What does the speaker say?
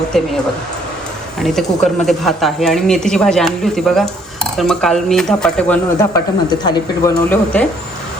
होते मी, हे बघा. आणि ते कुकरमध्ये भात आहे आणि मेथीची भाजी आणली होती बघा. तर मग काल मी धपाटे म्हणते, थालीपीठ बनवले होते.